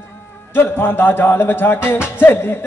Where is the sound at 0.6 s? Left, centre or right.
Left.